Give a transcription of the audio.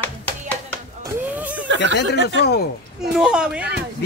Que te entren los ojos. No, a ver.